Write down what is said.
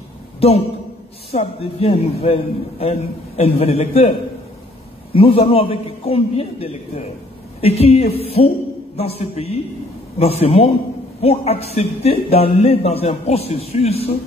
Donc, ça devient un nouvel électeur. Nous allons avec combien d'électeurs? Et qui est fou dans ce pays, dans ce monde, pour accepter d'aller dans un processus?